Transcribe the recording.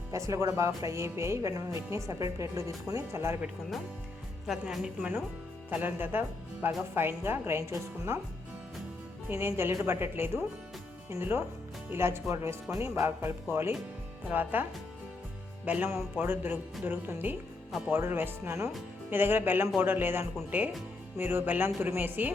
పెసలు కూడా బాగా ఫ్రై అయిపోయాయి. మనం వీటిని సపరేట్ ప్లేట్లో తీసుకుని చల్లారి పెట్టుకుందాం. తర్వాత అన్నిటి మనం చల్లారిన తర్వాత బాగా ఫైన్గా గ్రైండ్ చేసుకుందాం. నేనేం జల్లెడ పట్టట్లేదు. ఇందులో ఇలాచి పౌడర్ వేసుకొని బాగా కలుపుకోవాలి. తర్వాత బెల్లం పౌడర్ దొరుకుతుంది, ఆ పౌడర్ వేస్తున్నాను. మీ దగ్గర బెల్లం పౌడర్ లేదనుకుంటే మీరు బెల్లం తురిమేసి.